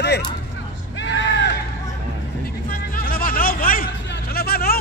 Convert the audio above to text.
Deixa levar não, vai! Deixa levar não!